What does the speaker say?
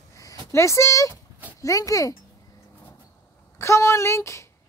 Lexi, Linky. Come on, Link.